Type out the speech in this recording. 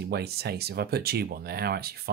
Way to taste. If I put a tube on there, how actually